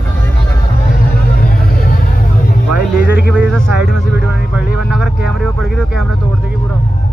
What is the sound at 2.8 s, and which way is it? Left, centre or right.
Music, left.